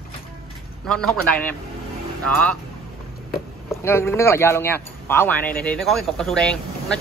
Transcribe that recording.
Nó hút lên đây nè em. Đó. Nó rất là dơ luôn nha. Ở ngoài này thì nó có cái cục cao su đen, nó.